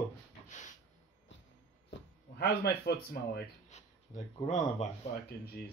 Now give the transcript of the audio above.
How's my foot smell like? Like coronavirus. Fucking Jesus.